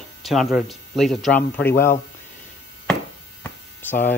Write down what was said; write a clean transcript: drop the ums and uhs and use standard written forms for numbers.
200 litre drum pretty well. So